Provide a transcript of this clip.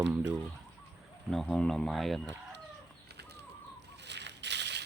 มดู หน่อห้องหน่อไม้กันครับ